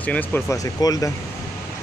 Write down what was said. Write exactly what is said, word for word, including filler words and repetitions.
Por Fasecolda.